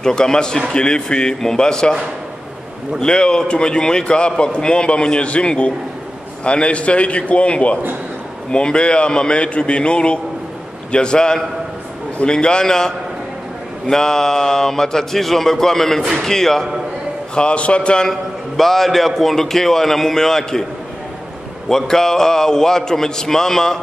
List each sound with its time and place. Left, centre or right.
0.0 s a man's voice: centre
3.0 s a man's voice: left
17.4 s a man's voice: left
18.6 s speech: centre
21.6 s speech: centre